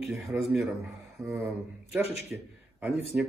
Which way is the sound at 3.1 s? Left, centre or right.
Centre.